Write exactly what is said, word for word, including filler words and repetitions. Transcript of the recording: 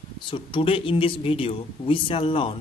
So today in this video we shall learn.